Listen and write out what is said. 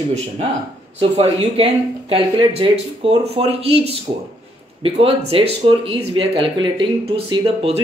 Distribution. Huh? So for you can calculate Z score for each score, because Z score is we are calculating to see the position.